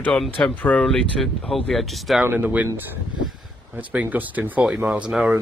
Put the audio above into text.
On temporarily to hold the edges down in the wind. It's been gusting 40 miles an hour.